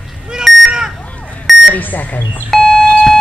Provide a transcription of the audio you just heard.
20 seconds.